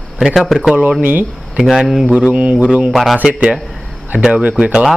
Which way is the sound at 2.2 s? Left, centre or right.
Right.